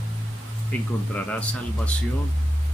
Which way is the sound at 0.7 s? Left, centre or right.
Centre.